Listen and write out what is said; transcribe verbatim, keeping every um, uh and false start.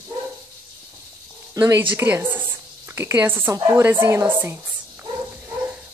No meio de crianças, porque crianças são puras e inocentes.